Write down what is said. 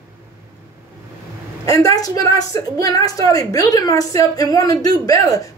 And that's what when I started building myself and want to do better.